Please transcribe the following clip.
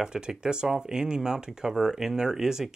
Have to take this off and the mounting cover, and there is a